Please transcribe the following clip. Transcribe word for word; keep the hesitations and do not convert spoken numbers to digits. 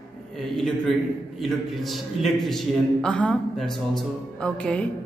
Electric, electric, electrician. Uh-huh. That's also. Okay.